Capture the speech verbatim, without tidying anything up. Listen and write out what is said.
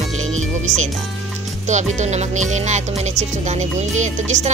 लेंगी, वो भी सेंधा। तो अभी तो नमक नहीं लेना है। तो मैंने चिप्स दाने भून लिए। तो जिस तरह।